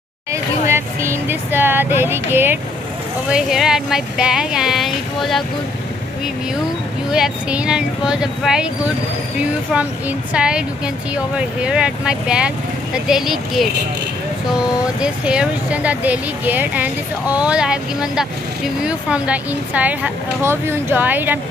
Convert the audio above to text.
As you have seen this Delhi Gate over here at my back, and it was a good review you have seen, and it was a very good review from inside. You can see over here at my back the Delhi Gate. So this here is the Delhi Gate, and this is all I have given the review from the inside. I hope you enjoyed, and